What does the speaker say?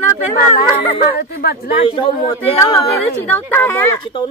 Nó bé mà. Tôi bật ra chỉ đâu một đâu là cái chỉ đâu ta.